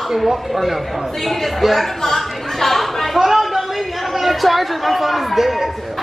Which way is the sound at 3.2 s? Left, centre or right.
Centre.